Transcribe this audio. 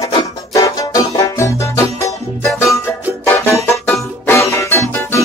(no speech)